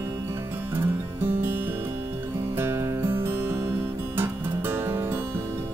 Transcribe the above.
(no speech)